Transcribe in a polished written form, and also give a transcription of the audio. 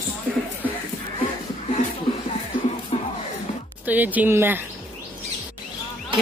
तो ये जिम है।